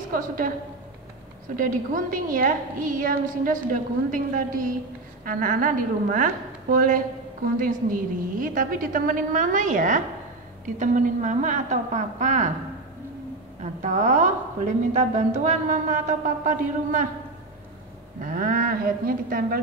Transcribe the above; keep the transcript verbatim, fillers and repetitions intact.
Kok sudah sudah digunting ya? Iya, Miss Indah sudah gunting tadi. Anak-anak di rumah boleh gunting sendiri, tapi ditemenin mama ya. Ditemenin mama atau papa. Atau boleh minta bantuan mama atau papa di rumah. Nah, headnya ditempel.